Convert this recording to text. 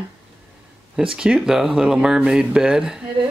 It's cute though, little mermaid bed. It